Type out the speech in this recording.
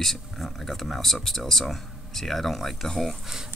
Oh, I got the mouse up still, so see, I don't like the whole.